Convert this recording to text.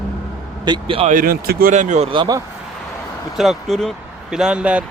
Pek bir ayrıntı göremiyoruz ama bu traktörü bilenler,